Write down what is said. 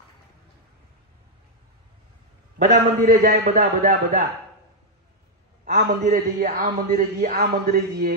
બધા મંદિરે જાય, બધા બધા બધા આ મંદિરે જઈએ, આ મંદિરે જઈએ, આ મંદિરે જઈએ.